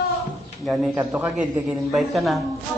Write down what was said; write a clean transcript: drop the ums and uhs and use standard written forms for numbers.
Gani, kadto ka gid, kay gin-invite ka na.